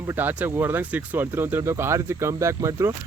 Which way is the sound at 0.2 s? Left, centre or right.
Right.